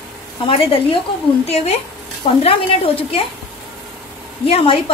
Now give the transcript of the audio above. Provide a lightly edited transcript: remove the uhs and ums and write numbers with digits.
हमारे दलियों को भूनते हुए 15 मिनट हो चुके हैं। ये हमारी।